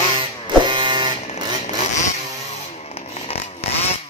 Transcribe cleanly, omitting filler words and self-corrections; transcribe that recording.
(no speech)